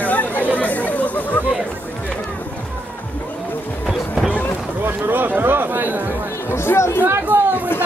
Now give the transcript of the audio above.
Хорош, хорош, хорош.